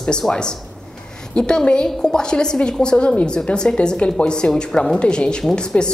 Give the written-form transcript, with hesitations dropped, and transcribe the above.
Pessoais. E também compartilhe esse vídeo com seus amigos, eu tenho certeza que ele pode ser útil para muita gente, muitas pessoas.